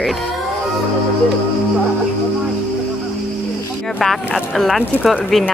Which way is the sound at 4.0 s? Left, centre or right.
Centre.